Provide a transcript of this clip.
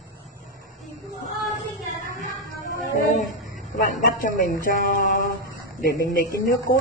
Các bạn bắt cho mình cho để mình lấy cái nước cốt.